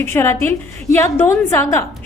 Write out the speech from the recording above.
शहरातील या दोन जागा.